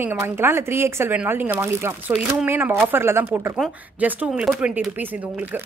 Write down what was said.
நீங்கள் வாங்கிக்கலாம், இல்லை 3XL வேணாலும் நீங்கள் வாங்கிக்கலாம். ஸோ இதுவுமே நம்ம ஆஃபரில் தான் போட்டிருக்கோம். ஜஸ்ட் உங்களுக்கு 420 ருபீஸ் இது உங்களுக்கு.